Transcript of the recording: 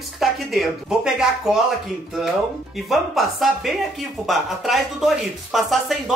Que tá aqui dentro. Vou pegar a cola aqui então e vamos passar bem aqui, fubá, atrás do Doritos. Passar sem dó.